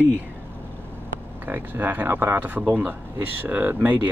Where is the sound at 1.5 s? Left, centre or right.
Right.